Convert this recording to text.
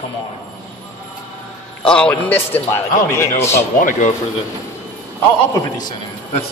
Come on. Oh, it missed him by like an inch. I don't even know if I want to go for the... I'll put 50 cent in.